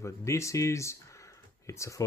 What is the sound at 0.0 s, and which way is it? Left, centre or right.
Speech, left.